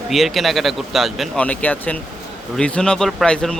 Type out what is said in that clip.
বিয়ের কেনাকাটা করতে আসবেন, অনেকে আছেন রিজনেবল প্রাইসের।